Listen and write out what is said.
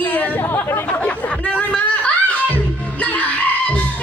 เดินมา